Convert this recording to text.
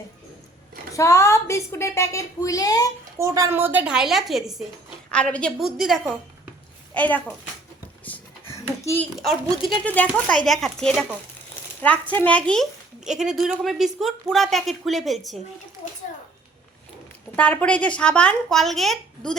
সব বিস্কুটের প্যাকেট খুলে কোটার মধ্যে ঢাইলা থুয়ে দিছে। আর ওই যে বুদ্ধি দেখো, এই দেখো কি ওর বুদ্ধিটা একটু দেখো, তাই দেখাচ্ছি। এই দেখো রাখছে ম্যাগি, এখানে দুই রকমের বিস্কুট, পুরা প্যাকেট খুলে ফেলছে। তারপরে এই যে সাবান, কলগেট, দুধ।